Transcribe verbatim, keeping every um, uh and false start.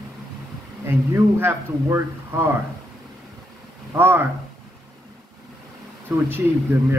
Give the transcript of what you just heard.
And you have to work hard, hard to achieve the